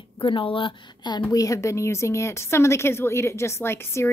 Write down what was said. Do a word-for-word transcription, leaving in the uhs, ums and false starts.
granola, and we have been using it. Some of the kids will eat it just like cereal.